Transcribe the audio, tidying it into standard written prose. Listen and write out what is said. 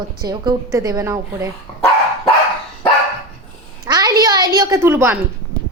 হচ্ছে, ওকে উঠতে দেবে না উপরে। আয় লিও, আয় লিওকে তুলবো আমি।